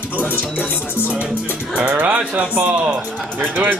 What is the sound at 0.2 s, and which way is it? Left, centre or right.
Speech, left.